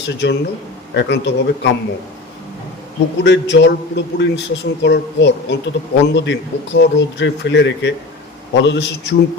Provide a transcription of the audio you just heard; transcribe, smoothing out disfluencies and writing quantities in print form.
জন্য একান্তভাবে কাম্য। পুকুরের জল পুরোপুরি নিষ্কাশন করার পর অন্তত 15 দিন প্রখর রৌদ্রে ফেলে রেখে পাদদেশে চুন।